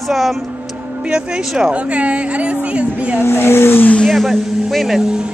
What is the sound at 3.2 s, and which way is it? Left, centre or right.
Speech, left.